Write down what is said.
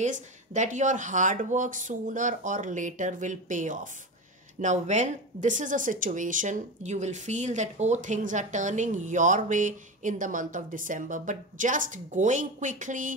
That your hard work sooner or later will pay off. Now, when this is a situation, you will feel that, oh, things are turning your way in the month of December. But just going quickly.